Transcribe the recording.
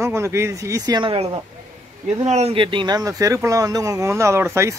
கொஞ்சம் ஈஸியான வேலை தான். எதனாலன்னு கேட்டிங்கன்னா இந்த செருப்புலாம் வந்து உங்களுக்கு வந்து அதோட சைஸ்.